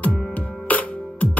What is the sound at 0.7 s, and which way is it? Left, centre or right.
Music, left.